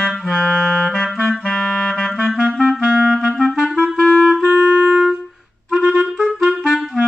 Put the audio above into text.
(no speech)